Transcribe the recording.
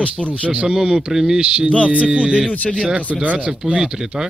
Це в Порушення. Самому приміщенні Да, в цеху, де ллються лента цеху, да, це в повітрі, так?